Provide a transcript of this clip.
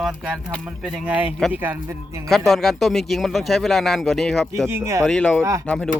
อนการทำมันเป็นยังไงวิธีการเป็นยังไง ขั้นตอนการต้มจริงๆมันต้องใช้เวลานานกว่านี้ครับแต่ จริงๆอะ ตอนนี้เราทำให้ดู